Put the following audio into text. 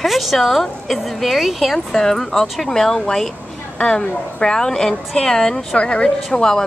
Hershel is a very handsome, altered male, white, brown and tan, short-haired Chihuahua